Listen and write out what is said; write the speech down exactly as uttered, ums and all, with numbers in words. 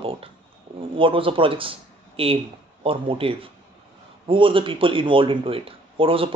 About? What was the project's aim or motive? Who were the people involved into it? What was the